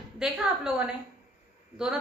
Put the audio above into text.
देखा आप लोगों ने दोनों।